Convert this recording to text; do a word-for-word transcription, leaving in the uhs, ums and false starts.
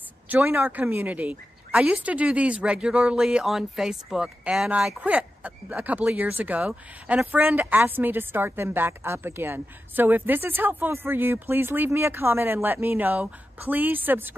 Join our community. I used to do these regularly on Facebook and I quit a couple of years ago, and a friend asked me to start them back up again. So if this is helpful for you, please leave me a comment and let me know. Please subscribe.